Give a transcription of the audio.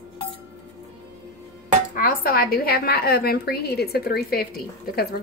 Also, I do have my oven preheated to 350 because we're